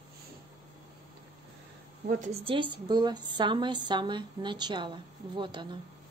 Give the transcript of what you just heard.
Вот здесь было самое-самое начало. Вот оно.